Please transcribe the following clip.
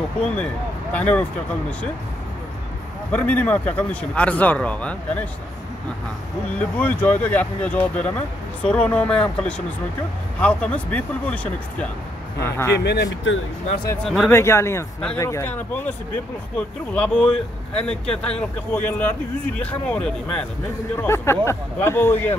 Полный тонировка qilinishi bir минималка qilinishini. Arzonroq, a? Конечно. Bu любой joyda gapimga javob beraman. So'rovnoma ham qilishimiz mumkin. Xalqimiz bepul bo'lishini kutgan. Keyin men ham bitta narsa aytsam. Nurbek Alimov, Nurbek Alimov. Тонировка ni полностью bepul qilib qo'yib turib, лобовой aynakka тонировка qilib olganlarni 100 yilga qamab yuboraylik, mayli. Men bunga roziman. Лобовой ga.